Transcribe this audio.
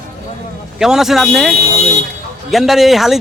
কেমন আছেন আপনি? গেন্ডারি এই হালি।